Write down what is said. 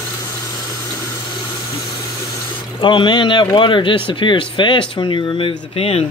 Oh man, that water disappears fast when you remove the pin.